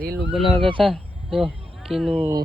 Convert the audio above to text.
રીલું બનાવતા હતા. જો કીનું.